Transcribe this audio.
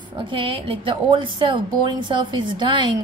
Okay, like the old self, boring self is dying.